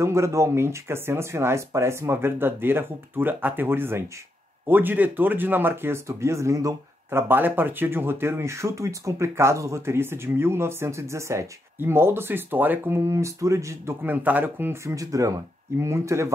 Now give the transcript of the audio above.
Tão gradualmente que as cenas finais parecem uma verdadeira ruptura aterrorizante. O diretor dinamarquês Tobias Lindholm trabalha a partir de um roteiro enxuto e descomplicado do roteirista de 1917 e molda sua história como uma mistura de documentário com um filme de drama, e muito elevado.